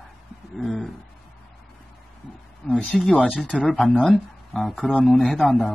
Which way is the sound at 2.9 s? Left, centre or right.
Centre.